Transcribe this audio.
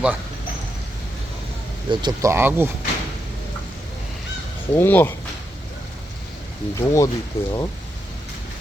이쪽도 아구, 홍어, 농어도 있고요.